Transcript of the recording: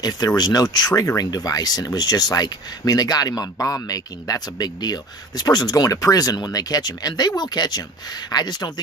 If there was no triggering device and it was just like, I mean, they got him on bomb making. That's a big deal. This person's going to prison when they catch him, and they will catch him. I just don't think